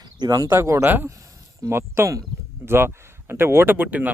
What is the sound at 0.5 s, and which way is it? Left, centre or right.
Speech, right.